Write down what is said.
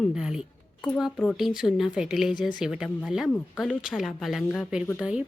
ఉండాలి. ఎక్కువ ప్రోటీన్స్ ఉన్న ఫెర్టిలైజర్స్ ఇవ్వటం వల్ల మొక్కలు చాలా బలంగా పెరుగుతాయి.